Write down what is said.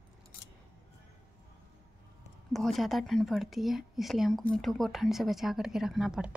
बहुत ज़्यादा ठंड पड़ती है, इसलिए हमको मिट्ठू को ठंड से बचा करके रखना पड़ता है।